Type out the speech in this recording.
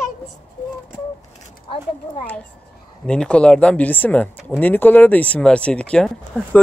İstiyorum. O da burayı istiyor. Nenikolardan birisi mi? O nenikolara da isim verseydik ya.